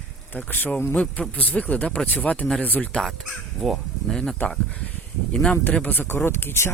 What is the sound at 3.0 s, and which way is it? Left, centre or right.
Speech, centre.